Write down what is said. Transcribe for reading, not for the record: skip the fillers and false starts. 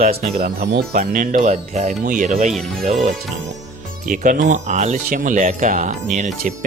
రాసిన గ్రంథము 12వ అధ్యాయము 28వ వచనము. ఇకను ఆలస్యము లేక నేను చెప్పిన